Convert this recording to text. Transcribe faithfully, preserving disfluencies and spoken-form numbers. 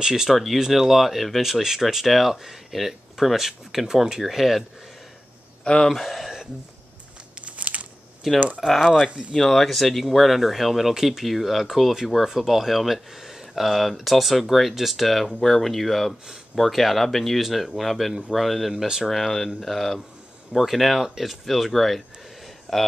You start using it a lot, it eventually stretched out and it pretty much conformed to your head. Um, you know, I like, you know, like I said, you can wear it under a helmet. It'll keep you uh, cool if you wear a football helmet. Uh, it's also great just to wear when you uh, work out. I've been using it when I've been running and messing around and uh, working out. It feels great. Uh,